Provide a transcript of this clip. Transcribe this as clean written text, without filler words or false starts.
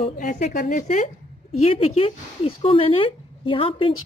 तो ऐसे करने से ये देखिए, इसको मैंने यहाँ पिंच।